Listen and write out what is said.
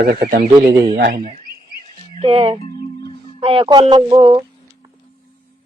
গাজর খেতে আমি ডেলি দেখি আহি না। কে আয়া কর লাগবো।